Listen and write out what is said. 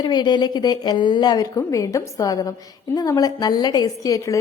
ഒരു വീഡിയോയിലേക്ക് ഇത് എല്ലാവർക്കും വീണ്ടും സ്വാഗതം. ഇന്ന് നമ്മൾ നല്ല ടേസ്റ്റി ആയിട്ടുള്ള